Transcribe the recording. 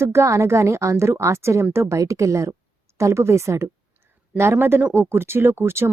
విసుగ్గా అనగానే అందరూ ఆశ్చర్యంతో బయటికెళ్లారు. తలుపు వేశాడు. నర్మదను ఓ కుర్చీలో.